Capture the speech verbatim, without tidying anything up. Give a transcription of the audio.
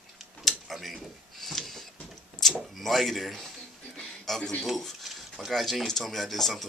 I mean, miter of the booth. My guy Genius told me I did something.